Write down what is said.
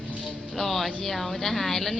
หล่อเชียวจะหายแล้ว